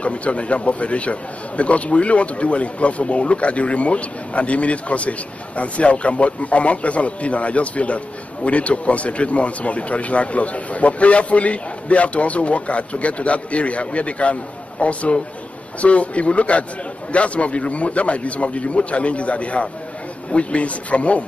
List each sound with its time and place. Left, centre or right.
0.0 s a man's voice: left